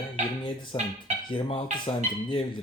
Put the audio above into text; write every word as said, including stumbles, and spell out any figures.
yirmi yedi santim, yirmi altı santim diyebiliriz.